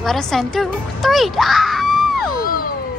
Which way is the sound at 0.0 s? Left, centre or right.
Centre.